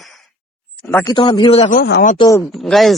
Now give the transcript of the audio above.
বাকি তোমরা ভিডিও দেখো, আমার তো গায়ে।